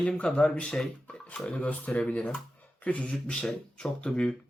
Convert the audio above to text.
Elim kadar bir şey. Şöyle gösterebilirim. Küçücük bir şey. Çok da büyük.